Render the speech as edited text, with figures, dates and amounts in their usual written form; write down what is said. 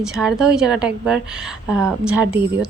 ঝাড় দাও ওই জায়গাটা একবার ঝাড় দিয়ে দিও।